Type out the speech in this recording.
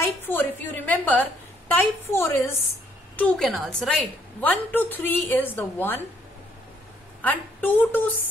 Type 4, if you remember, type 4 is 2 canals, right? 1 to 3 is the 1 and 2 to